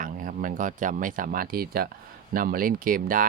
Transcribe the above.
นะครับ มันก็จะไม่สามารถที่จะนำมาเล่นเกมได้